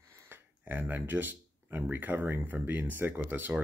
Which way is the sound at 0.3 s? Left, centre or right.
Right.